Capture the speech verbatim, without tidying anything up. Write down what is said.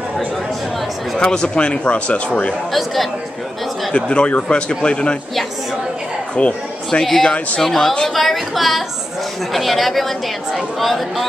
How was the planning process for you? It was good. It was good. Did, did all your requests get played tonight? Yes. Cool. Thank you guys so much. All of our requests, and he had everyone dancing all the all.